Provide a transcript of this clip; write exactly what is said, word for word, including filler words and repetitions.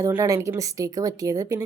അതുകൊണ്ടാണ് എനിക്ക് മിസ്റ്റേക്ക് പറ്റിയത്. പിന്നെ.